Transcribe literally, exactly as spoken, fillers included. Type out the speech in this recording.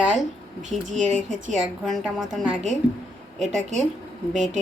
ডাল ভিজিয়ে রেখেছি এক ঘন্টা মতন আগে, এটাকে বেটে।